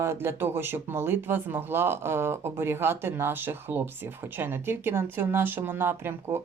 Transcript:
Для того, щоб молитва змогла оберігати наших хлопців, хоча й не тільки на цьому нашому напрямку.